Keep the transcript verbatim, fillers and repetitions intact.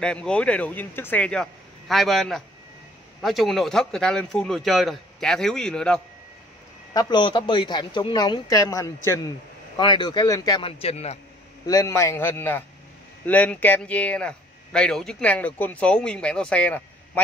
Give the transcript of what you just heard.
Đệm gối đầy đủ trên chiếc xe chưa? Hai bên nè. Nói chung là nội thất người ta lên full đồ chơi rồi, chả thiếu gì nữa đâu. Tắp lô, tắp bi, thảm chống nóng, cam hành trình. Con này được cái lên cam hành trình nè, lên màn hình nè, lên cam ve nè, đầy đủ chức năng, được con số nguyên bản tao xe nè.